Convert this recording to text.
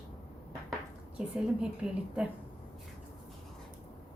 Keselim hep birlikte.